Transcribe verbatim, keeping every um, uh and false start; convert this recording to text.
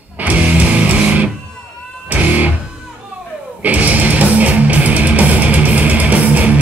(no speech)